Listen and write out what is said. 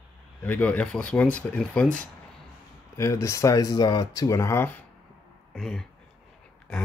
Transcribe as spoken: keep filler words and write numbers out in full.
There we go, Air Force Ones for infants. Uh, the sizes are two and a half. Mm.